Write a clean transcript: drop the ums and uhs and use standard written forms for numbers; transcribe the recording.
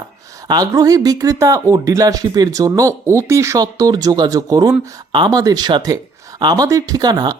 আগ্রহী বিক্রেতা ও ডিলারশিপের জন্য অতি সত্বর যোগাযোগ করুন আমাদের সাথে। আমাদের ঠিকানা।